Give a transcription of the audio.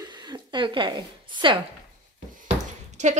Okay, so typically